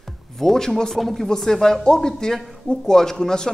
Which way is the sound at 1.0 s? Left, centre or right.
Centre.